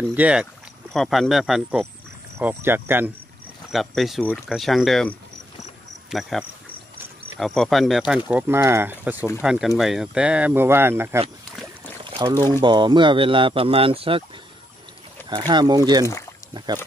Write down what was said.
แยกพ่อพันธุ์แม่พันธุ์กบออกจากกันกลับไปสู่กระชังเดิมนะครับ เอาพ่อพันธุ์แม่พันธุ์กบมาผสมพันธุ์กันไว้ตั้งแต่เมื่อวานนะครับ เอาลงบ่อเมื่อเวลาประมาณสัก 5 โมงเย็นนะครับ